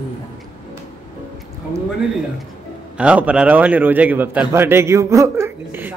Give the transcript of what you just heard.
हाँ, पर روانی روچہ کی افطار پارٹی کیوں کو؟